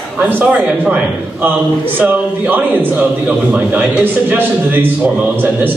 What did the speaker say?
I'm sorry, I'm trying. So the audience of the open mic night is suggested to these hormones and this